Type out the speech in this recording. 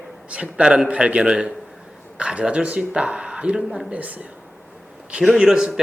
색다른 발견을 가져다 줄 수 있다. 이런 말을 했어요. 길을 잃었을 때.